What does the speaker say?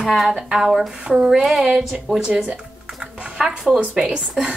We have our fridge, which is packed full of space.